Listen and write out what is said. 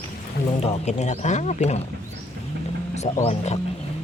เบิ่งดอกเห็ดนี่ล่ะค่ะพี่น้อง สะออนครับ